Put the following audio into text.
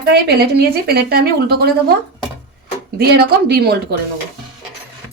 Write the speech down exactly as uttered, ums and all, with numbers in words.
এই প্লেট নিয়েছি, প্লেটটা আমি উল্টো করে দেবো, দিয়ে এরকম ডিমোল্ড করে নেবো।